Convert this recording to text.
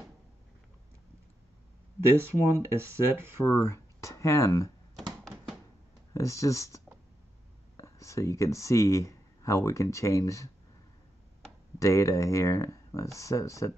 This one is set for 10. It's just so you can see how we can change data here. Let's set